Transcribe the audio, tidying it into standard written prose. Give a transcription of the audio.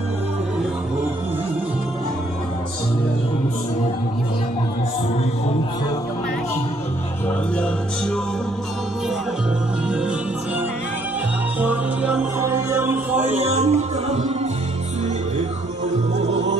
怀念怀念怀念淡水的河。